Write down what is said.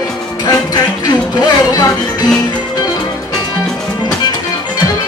Kẹ̀kẹ́ jù kó bá mi kí.